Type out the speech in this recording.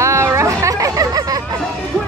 All right.